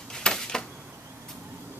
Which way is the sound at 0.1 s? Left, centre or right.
Centre.